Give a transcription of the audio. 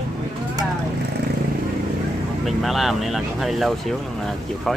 Một mình má làm nên là cũng hơi lâu xíu nhưng mà chịu khó.